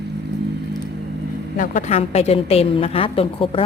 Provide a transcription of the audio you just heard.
เราก็ทำไปจนเต็มนะคะจนครบร